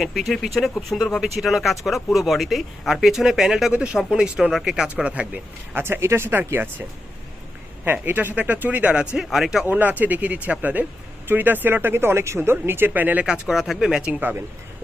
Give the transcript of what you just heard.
পিঠের পিছনে খুব সুন্দরভাবে ছিটানো কাজ করা পুরো বডিতেই, আর পেছনে প্যানেলটা কিন্তু সম্পূর্ণ স্টোন ওয়ার্কে কাজ করা থাকবে। আচ্ছা, এটার সাথে আর কি আছে? হ্যাঁ, এটার সাথে একটা চুড়িদার আছে আর একটা ওড়না আছে, দেখিয়ে দিচ্ছি আপনাদের। চুড়িদার সেলোয়ারটা কিন্তু অনেক সুন্দর, নিচের প্যানেলে কাজ করা থাকবে, ম্যাচিং পাবেন।